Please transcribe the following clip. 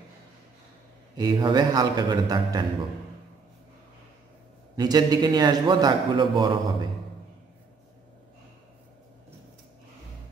এইভাবে হালকা করে দাগ টানবো, নিচের দিকে নিয়ে আসবো, দাগগুলো বড় হবে।